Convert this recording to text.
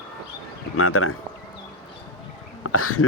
நான் தரேன்.